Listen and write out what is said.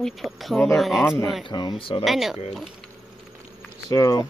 We put comb Well, they're on that comb, so that's good. So.